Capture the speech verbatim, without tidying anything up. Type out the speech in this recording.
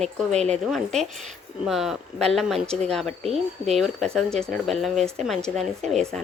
ఎక్కువ వేయలేదు, అంటే బెల్లం మంచిది కాబట్టి దేవుడికి ప్రసాదం చేసినప్పుడు బెల్లం వేస్తే మంచిదనేసి వేసాను.